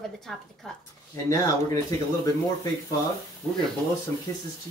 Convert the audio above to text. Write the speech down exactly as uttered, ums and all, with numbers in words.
Over the top of the cup. And now we're gonna take a little bit more fake fog. We're gonna blow some kisses to